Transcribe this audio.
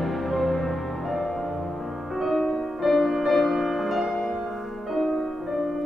(no speech)